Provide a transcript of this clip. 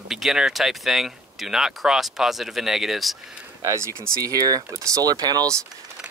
Beginner type thing, do not cross positive and negatives. As you can see here with the solar panels,